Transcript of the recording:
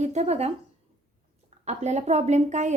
इथं बघा, आपल्याला प्रॉब्लेम काय?